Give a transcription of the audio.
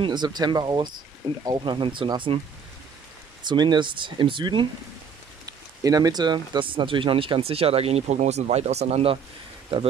September aus und auch nach einem zu nassen. Zumindest im Süden. In der Mitte, das ist natürlich noch nicht ganz sicher, da gehen die Prognosen weit auseinander. Da wird